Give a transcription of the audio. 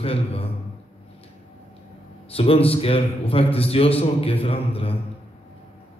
Själva. Som önskar och faktiskt gör saker för andra.